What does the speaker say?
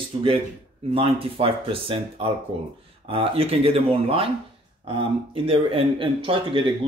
To get 95% alcohol. You can get them online in there and try to get a good.